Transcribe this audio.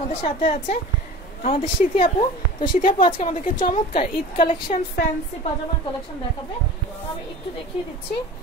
আমাদের সাথে আছে আমাদের সিথি আপু। তো সিথি আপু আজকে আমাদেরকে চমৎকার ঈদ কালেকশন, ফ্যান্সি পাজামার কালেকশন দেখাবে। আমি একটু দেখিয়ে দিচ্ছি।